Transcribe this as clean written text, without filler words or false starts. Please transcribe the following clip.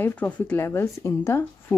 Trophic levels in the food.